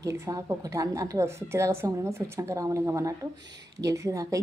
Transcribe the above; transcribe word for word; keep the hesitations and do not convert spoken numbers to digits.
గెలిచాక ఒకటి అంటే సచ్చేదాకా సోమలింగం, సచ్చినాక రామలింగం అన్నట్టు గెలిచేదాకా.